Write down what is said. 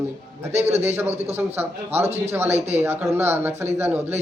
అదే వీళ్ళు దేశభక్తి కోసం ఆలోచించే వాళ్ళైతే అక్కడ ఉన్న నక్సలిజాన్ని వదిలేసి.